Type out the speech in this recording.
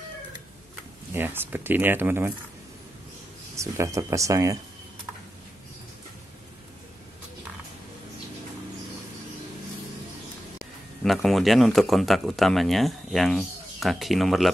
Ya, seperti ini ya teman-teman. Sudah terpasang ya. Nah, kemudian untuk kontak utamanya yang kaki nomor